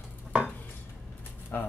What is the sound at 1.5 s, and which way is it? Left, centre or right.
Speech, left.